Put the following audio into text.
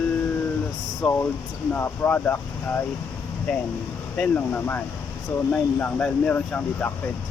Sold na product ay 10. 10 lang naman. So 9 lang dahil meron siyang deducted.